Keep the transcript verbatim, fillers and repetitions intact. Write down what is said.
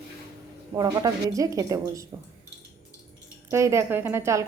বড়া কটা ভেজে খেতে বসবো। তো এই দেখো এখানে চাল।